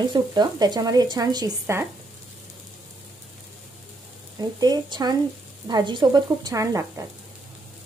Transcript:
सुटतं त्याच्यामध्ये हे छान शिजतात आणि ते छान भाजीसोबत खूप छान लागतात.